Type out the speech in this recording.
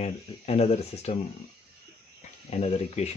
Another system, another equation.